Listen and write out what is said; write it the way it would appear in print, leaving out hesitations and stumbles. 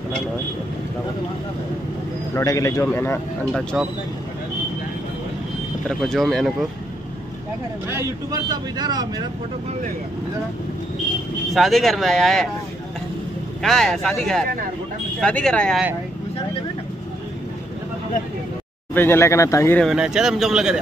ᱱᱚᱰᱮ ᱜᱮᱞᱮ ᱡᱚᱢᱮᱫᱼᱟ ᱱᱟᱦᱟᱜ ᱟᱱᱰᱟ ᱪᱚᱯ᱾ ᱱᱚᱛᱮ ᱨᱮᱠᱚ ᱡᱚᱢᱮᱫᱼᱟ ᱱᱩᱠᱩ। यूट्यूबर साहब इधर आओ, मेरा फोटो कौन लेगा? इधर आओ। शादी घर में आया है। कहाँ आया? शादी घर, शादी घर आया है। ᱯᱮ ᱧᱮᱞᱮ ᱠᱟᱱᱟ ᱛᱟᱺᱜᱤ ᱨᱮ ᱢᱮᱱᱟᱭᱟ᱾ ᱪᱮᱫ ᱮᱢ ᱡᱚᱢ ᱞᱟᱹᱜᱤᱫ?